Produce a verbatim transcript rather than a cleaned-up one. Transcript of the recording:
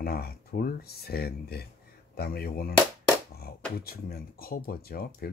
하나, 둘, 셋, 넷. 그 다음에 요거는 어, 우측면 커버죠.